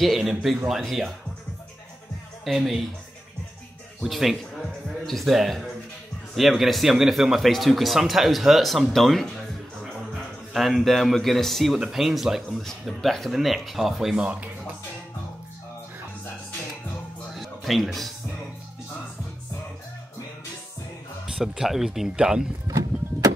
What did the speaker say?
Get in and big right in here. Emmy. What do you think? Just there. Yeah, we're going to see. I'm going to film my face too, because some tattoos hurt, some don't. And we're going to see what the pain's like on the back of the neck. Halfway mark. Painless. So the tattoo has been done.